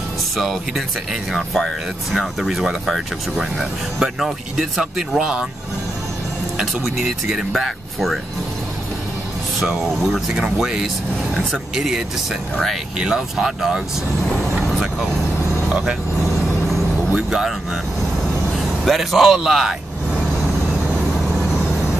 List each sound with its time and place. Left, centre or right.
0.4 s speech: centre
2.1 s speech: centre
4.2 s speech: centre
6.6 s speech: centre
9.6 s speech: centre
15.7 s speech: centre
16.6 s music: centre
18.9 s speech: centre